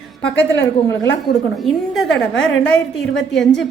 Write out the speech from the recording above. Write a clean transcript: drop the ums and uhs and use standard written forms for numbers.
பக்கத்தில் இருக்கவங்களுக்கெல்லாம் கொடுக்கணும். இந்த தடவை 2025.